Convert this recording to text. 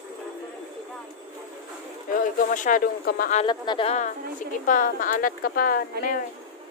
Yo, ikaw masyadong kamaalat na daa. Sige pa, maalat ka pa, Mary.